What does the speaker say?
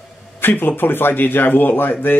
People who probably fly DJI won't like this.